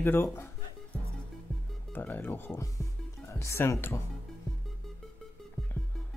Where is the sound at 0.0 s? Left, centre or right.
Left.